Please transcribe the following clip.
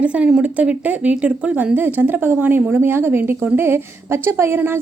தரிசனம் முடித்துவிட்டு வீட்டிற்குள் வந்து சந்திர பகவானை முழுமையாக வேண்டிக் கொண்டு பச்சை பயிரினால்.